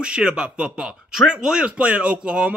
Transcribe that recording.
Shit about football. Trent Williams played at Oklahoma.